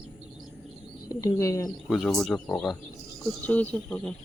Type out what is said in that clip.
ঢুকে গেল। কুচো কুচো পোকা। কুচো কুচো পোকা।